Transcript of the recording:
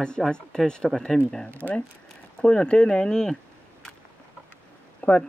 足とか手みたいなとこね。こういうの丁寧に、こうやっ